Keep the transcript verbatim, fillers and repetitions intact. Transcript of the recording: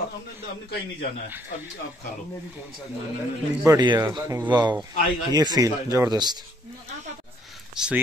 हमने हमने कहीं नहीं जाना है, अभी आप खा लो। बढ़िया, वाह, ये फील जबरदस्त। सो।